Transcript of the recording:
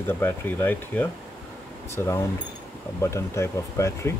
The battery right here. It's a round button type of battery.